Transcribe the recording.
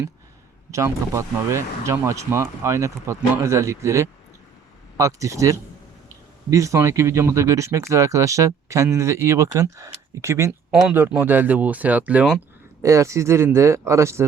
Cam kapatma ve cam açma, ayna kapatma özellikleri aktiftir. Bir sonraki videomuzda görüşmek üzere arkadaşlar. Kendinize iyi bakın. 2014 modelde bu Seat Leon. Eğer sizlerin de araçları